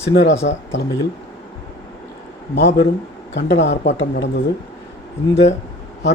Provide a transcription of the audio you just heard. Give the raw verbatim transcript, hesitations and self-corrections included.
சின்னராசா தலைமையில் மாபெரும் கண்டன ஆர்ப்பாட்டம் நடந்தது. இந்த.